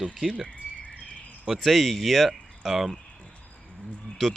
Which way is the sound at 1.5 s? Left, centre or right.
Centre.